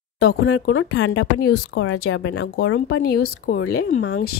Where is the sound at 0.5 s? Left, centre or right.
Left.